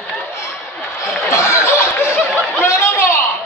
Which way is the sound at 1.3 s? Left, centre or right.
Left.